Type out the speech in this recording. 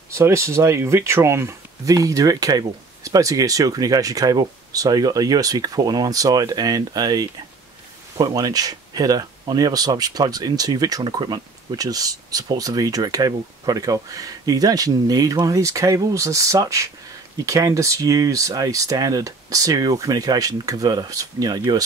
So this is a Victron VE Direct cable. It's basically a serial communication cable. So you've got a USB port on one side and a 0.1 inch header on the other side, which plugs into Victron equipment, which supports the VE Direct cable protocol. You don't actually need one of these cables as such. You can just use a standard serial communication converter, you know,